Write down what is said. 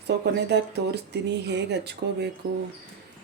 So ಕೊನೆಯದಾಗಿ ತೋರಿಸ್ತೀನಿ ಹೇಗೆ ಹಚ್ಕೋಬೇಕು.